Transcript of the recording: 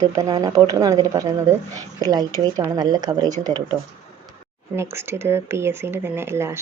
ഇത് banana powder എന്നാണ് ഇതിന് പറയുന്നത്. ഇത് ലൈറ്റ് വെയിറ്റ് ആണ്, നല്ല കവറേജും തരും കേട്ടോ. നെക്സ്റ്റ് ഇത് PSCന്റെ തന്നെ ലാഷ്.